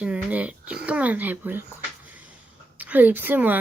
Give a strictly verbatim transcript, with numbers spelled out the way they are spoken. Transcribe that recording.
있는데 조금만 해볼 거예요. 그 입술 모양.